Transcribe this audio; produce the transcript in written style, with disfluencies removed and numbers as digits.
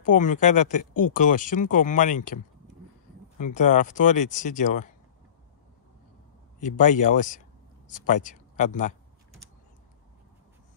Помню, когда ты укала щенком маленьким. Да, в туалете сидела. И боялась спать одна.